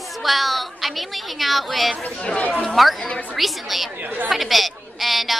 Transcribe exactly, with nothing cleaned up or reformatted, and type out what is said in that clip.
Well, I mainly hang out with Martin recently, quite a bit, and uh,